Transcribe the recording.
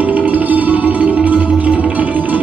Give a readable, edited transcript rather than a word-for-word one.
(no speech)